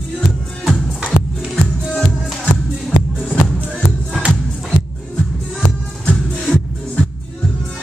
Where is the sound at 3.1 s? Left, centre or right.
Centre.